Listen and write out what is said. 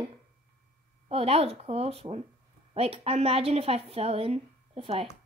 Oh, that was a close one. Like, imagine if I fell in. If I.